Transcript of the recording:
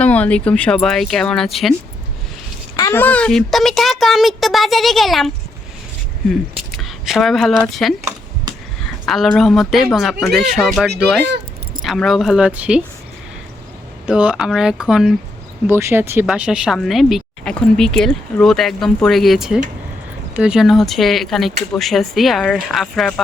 আসসালামু আলাইকুম, সবাই কেমন আছেন? আম্মু তুমি থাকো, আমি তো বাজারে গেলাম। সবাই ভালো আছেন আল্লাহর রহমতে এবং আপনাদের সবার দোয়ায় আমরাও ভালো আছি। তো আমরা এখন বসে আছি বাসার সামনে। এখন বিকেল, রোদ একদম পড়ে গিয়েছে, তো ওই জন্য হচ্ছে এখানে একটু বসে আছি। আর আফরার।